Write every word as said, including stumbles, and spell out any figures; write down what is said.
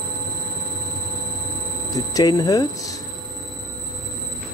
To ten hertz.